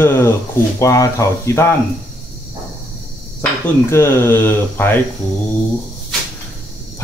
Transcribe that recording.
苦瓜炒鸡蛋，再炖个排骨。